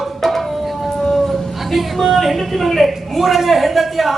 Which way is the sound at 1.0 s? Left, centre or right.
Centre.